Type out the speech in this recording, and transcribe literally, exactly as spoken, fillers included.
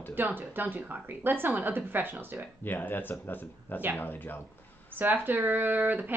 Do it. Don't do it. Don't do concrete. Let someone, other professionals do it. Yeah, that's a that's a that's Yeah. a gnarly job. So after the